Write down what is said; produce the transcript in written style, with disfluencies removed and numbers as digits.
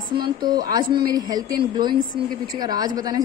तो आज मैं मेरी healthy and glowing skin के पीछे का राज बताने।